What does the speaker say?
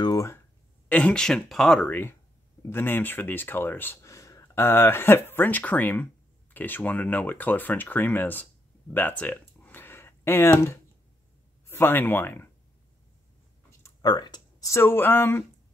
Ancient Pottery, the names for these colors. French Cream, in case you wanted to know what color French cream is, that's it. And Fine Wine. All right, so.